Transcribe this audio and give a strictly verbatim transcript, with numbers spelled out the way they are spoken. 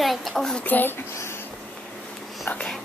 Right over there. Okay.